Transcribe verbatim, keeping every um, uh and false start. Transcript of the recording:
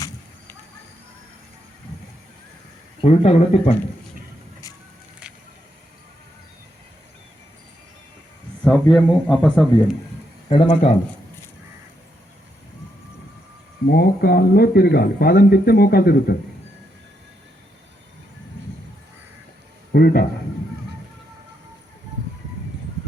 ఉల్టా కూడా తిప్పండి. సవ్యము అపసవ్యము. ఎడమకాలు మోకాల్లో తిరగాలి. పాదం తిప్పితే మోకాలు తిరుగుతుంది. ఉల్టా.